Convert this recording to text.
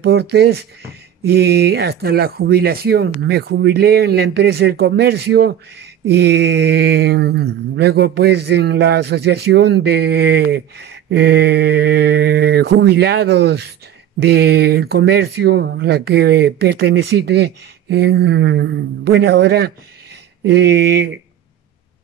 Deportes y hasta la jubilación. Me jubilé en la empresa del comercio y luego pues en la asociación de jubilados del comercio a la que pertenecí en buena hora. Eh,